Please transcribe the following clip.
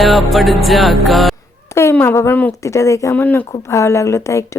তো এই মা বাবার মুক্তিটা দেখে আমার না খুব ভালো লাগলো, তাই একটু।